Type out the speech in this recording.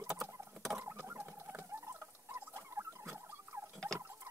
(no speech)